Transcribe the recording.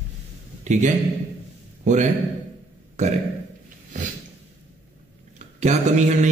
ठीक है, हो रहा है, करेक्ट। क्या कमी हम नहीं